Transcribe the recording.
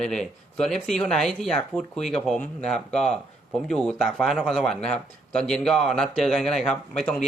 ได้เลย ส่วน FC คนไหนที่อยากพูดคุยกับผมนะครับ ก็ผมอยู่ตากฟ้านครสวรรค์นะครับ ตอนเย็นก็นัดเจอกันก็ได้ครับ ไม่ต้องเรียน